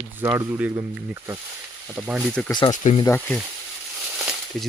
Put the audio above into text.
जाडजूड एकदम निघतात. आता बांडीचं कसं असतं मी दाखवेन. त्याची.